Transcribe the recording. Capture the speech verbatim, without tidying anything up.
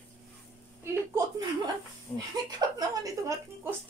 Likot naman. Likot naman itong aking customer.